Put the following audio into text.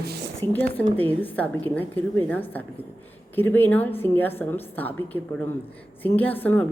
சிங்காசனத்தை எது ஸ்தாபிக்குதுன்னா கிருபை தான் ஸ்தாபிக்குது. கிருபையினால் சிங்காசனம் ஸ்தாபிக்கப்படும். சிங்காசனம்.